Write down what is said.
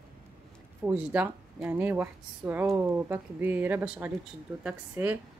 في وجده، يعني واحد الصعوبة كبيرة باش غادي تشدوا طاكسي.